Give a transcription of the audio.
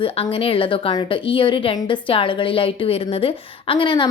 അങ്ങനെയുള്ളതൊക്കെയാണ് കേട്ടോ ഈ ഒരു രണ്ട് സ്റ്റാളുകളിലായിട്ട് വരുന്നത്. അങ്ങനെ.